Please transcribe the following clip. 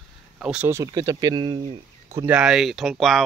อาวุโสสุดก็จะเป็นคุณยายทองกวาว